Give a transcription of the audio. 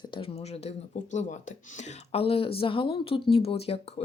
Це теж може дивно повпливати. Але загалом тут ніби от як.